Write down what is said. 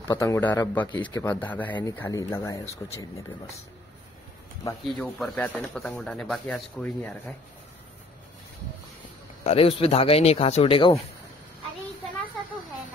पतंग उड़ा रहा, बाकी इसके पास धागा है नहीं, खाली लगा है उसको छेड़ने पे बस। बाकी जो ऊपर पे आते हैं ना पतंग उड़ाने, बाकी आज कोई नहीं आ रखा है। अरे उस पे धागा ही नहीं, कहाँ से उड़ेगा वो? अरे इतना सा तो है।